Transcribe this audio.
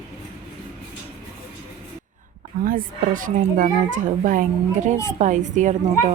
ആ എക്സ്പ്രഷൻ എന്താണെന്ന് വെച്ചാൽ ഭയങ്കര സ്പൈസി ആയിരുന്നു കേട്ടോ.